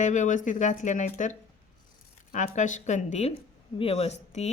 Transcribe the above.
व्यवस्थित घातल्या नाही तर आकाशकंदील व्यवस्थित.